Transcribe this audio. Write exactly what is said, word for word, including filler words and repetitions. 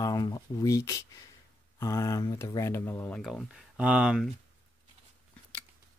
Um, weak um, with the random Alolan Golem. Um,